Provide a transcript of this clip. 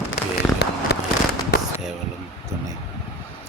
வேலும் மயிலும் சேவலும் துணை.